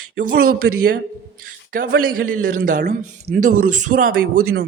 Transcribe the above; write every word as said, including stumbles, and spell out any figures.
எவ்வளோ பெரிய கவலைகளில் இருந்தாலும் இந்த ஒரு சூறாவை ஓதினோம்.